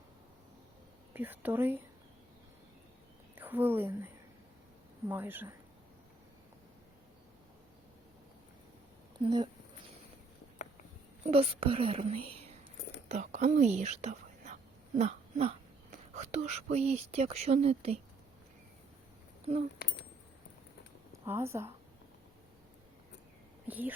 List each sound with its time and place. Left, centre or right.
1.1 s speech: centre
3.3 s a woman's voice: centre
9.2 s speech: centre
11.2 s speech: right
21.1 s speech: centre
23.6 s speech: centre